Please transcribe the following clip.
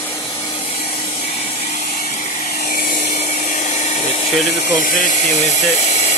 Evet, şöyle bir kontrol ettiğimizde.